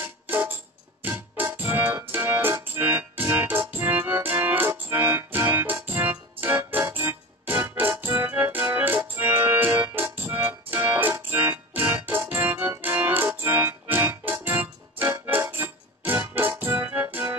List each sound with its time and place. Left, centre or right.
0.0 s music: right
2.1 s keyboard: right
13.4 s music: right